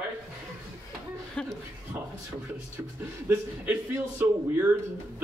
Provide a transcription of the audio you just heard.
Right? Oh, that's so really stupid. It feels so weird.